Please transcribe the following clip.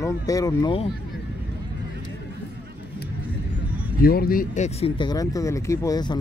Pero no. Jordi, ex integrante del equipo de San